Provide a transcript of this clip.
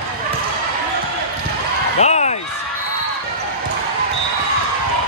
Nice.